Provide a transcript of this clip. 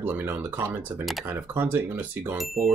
Let me know in the comments of any kind of content you want to see going forward.